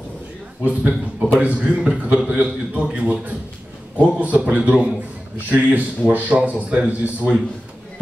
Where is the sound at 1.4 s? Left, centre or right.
Right.